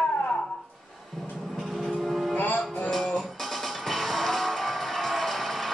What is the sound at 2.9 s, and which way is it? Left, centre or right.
Music, centre.